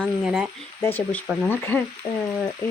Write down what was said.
അങ്ങനെ ദശപുഷ്പങ്ങളൊക്കെ.